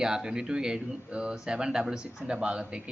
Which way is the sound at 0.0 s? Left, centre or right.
Centre.